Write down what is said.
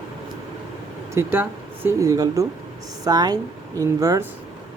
Theta c is equal to sine inverse.